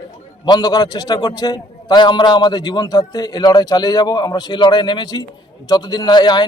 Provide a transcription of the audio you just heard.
বন্ধ করার চেষ্টা করছে। তাই আমরা আমাদের জীবন থাকতে এই লড়াই চালিয়ে যাব। আমরা সেই লড়াই নেমেছি যতদিন না এই আইন।